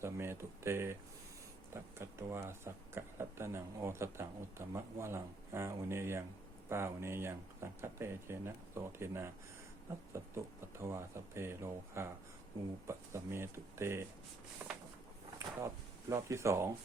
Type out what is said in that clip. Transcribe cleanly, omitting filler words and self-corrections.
Vūpasamentu te. Sakkatvā saṅgharatanaṃ osathaṃ uttamaṃ varaṃ, āhuneyyaṃ pāhuneyyaṃ saṅghatejena sotthinā, nassantupaddavā sabbe rogā vūpasamentu te. รอบที่สอง